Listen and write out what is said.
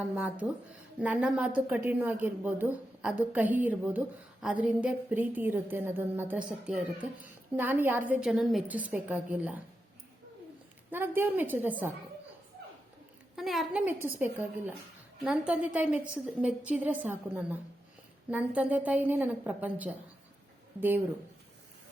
ಮಾತು. ನನ್ನ ಮಾತು ಕಠಿಣವಾಗಿರ್ಬೋದು, ಅದು ಕಹಿ ಇರ್ಬೋದು, ಅದರಿಂದ ಪ್ರೀತಿ ಇರುತ್ತೆ ಅನ್ನೋದೊಂದು ಮಾತ್ರ ಸತ್ಯ ಇರುತ್ತೆ. ನಾನು ಯಾರದೇ ಜನನ ಮೆಚ್ಚಿಸ್ಬೇಕಾಗಿಲ್ಲ. ನನಗೆ ದೇವ್ರು ಮೆಚ್ಚಿದ್ರೆ ಸಾಕು. ನಾನು ಯಾರನ್ನೇ ಮೆಚ್ಚಿಸ್ಬೇಕಾಗಿಲ್ಲ. ನನ್ನ ತಂದೆ ತಾಯಿ ಮೆಚ್ಚಿದ್ರೆ ಸಾಕು. ನನ್ನ ತಂದೆ ತಾಯಿನೇ ನನಗೆ ಪ್ರಪಂಚ, ದೇವರು.